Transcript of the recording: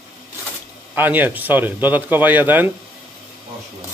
A nie, sorry, dodatkowa 1. Poszło.